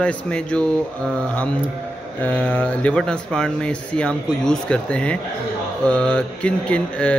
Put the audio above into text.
इसमें जो हम लिवर ट्रांसप्लांट में इस सी आर्म को यूज़ करते हैं, किन किन।